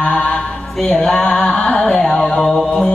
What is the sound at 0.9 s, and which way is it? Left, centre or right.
Music, centre.